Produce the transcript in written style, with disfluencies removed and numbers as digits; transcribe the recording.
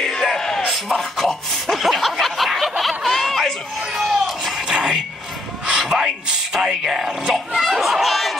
Schwachkopf. Also, 3, Schweinsteiger. So.